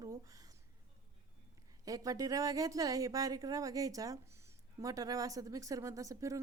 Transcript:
एक वाटी रवा घेतलेला आहे, बारीक रवा घ्यायचा, मोठा रवा असं तर मिक्सरमधून असं फिरून.